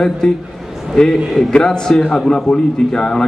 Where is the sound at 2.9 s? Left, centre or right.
Centre.